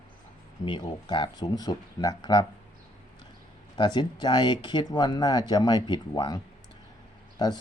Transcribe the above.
มีโอกาสสูงสุดนะครับ ตัดสินใจคิดว่าน่าจะไม่ผิดหวัง